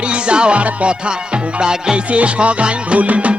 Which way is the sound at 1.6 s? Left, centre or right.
Right.